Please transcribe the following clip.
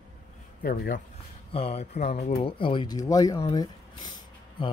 There we go. I put on a little LED light on it.